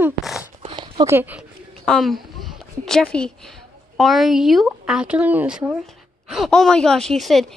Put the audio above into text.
Okay, Jeffy, are you actually in the sewers? Oh my gosh, he said.